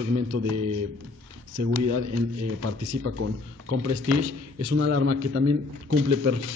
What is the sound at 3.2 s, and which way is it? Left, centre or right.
Speech, right.